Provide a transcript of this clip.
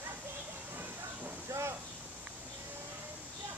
Jump.